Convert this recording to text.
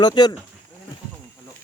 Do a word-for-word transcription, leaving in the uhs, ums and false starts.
Yun.